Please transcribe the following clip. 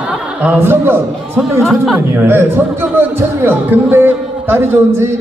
아, 무조건. 성격이 최종현이에요. 네, 성격은 최종현. 근데 딸이 좋은지.